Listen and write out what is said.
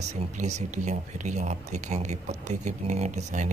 Simplicity या फिर ये आप देखेंगे पत्ते के बने हुए डिज़ाइन।